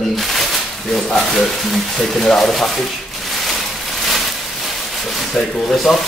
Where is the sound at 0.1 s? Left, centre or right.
Centre.